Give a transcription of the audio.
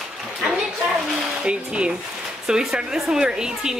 I'm 18. So we started this when we were 18.